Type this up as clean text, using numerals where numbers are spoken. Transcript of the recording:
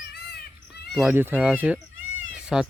તો આજે થયા છે 7.